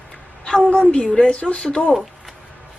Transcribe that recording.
황금 비율의 소스도.